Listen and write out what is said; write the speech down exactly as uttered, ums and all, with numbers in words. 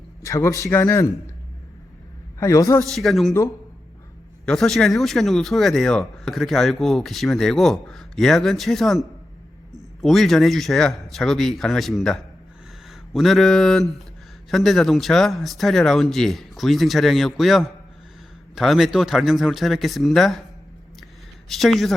작업 시간은 한 여섯 시간 정도? 여섯 시간, 일곱 시간 정도 소요가 돼요. 그렇게 알고 계시면 되고, 예약은 최소한 오 일 전에 해주셔야 작업이 가능하십니다. 오늘은 현대자동차 스타리아 라운지 구 인승 차량이었고요. 다음에 또 다른 영상으로 찾아뵙겠습니다. 시청해주셔서